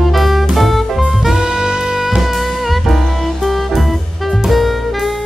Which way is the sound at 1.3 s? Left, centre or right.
Right.